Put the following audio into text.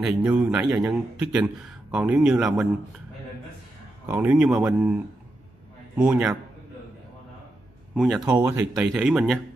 Thì như nãy giờ Nhân thuyết trình. Còn nếu như mà mình mua nhà thô thì tùy theo ý mình nha.